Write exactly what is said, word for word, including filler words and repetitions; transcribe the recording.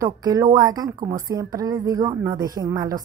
Que lo hagan, como siempre les digo, no dejen malos.